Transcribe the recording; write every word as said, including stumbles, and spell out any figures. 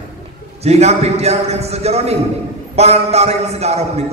Jingak titiang ring sejeroning bantaring segara punika.